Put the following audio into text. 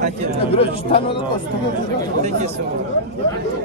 Бирөө таанып атат. Текеси.